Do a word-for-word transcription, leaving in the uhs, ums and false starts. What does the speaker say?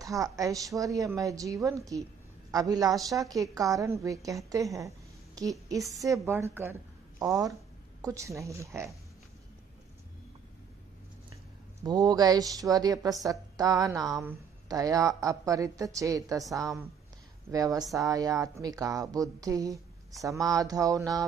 तथा ऐश्वर्यमय जीवन की अभिलाषा के कारण वे कहते हैं कि इससे बढ़कर और कुछ नहीं है। भोगैश्वर्य प्रसक्तानां तया अपहृतचेतसां व्यवसायात्मिका बुद्धिः समाधौ न।